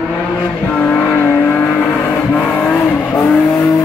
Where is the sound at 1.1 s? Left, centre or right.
Left.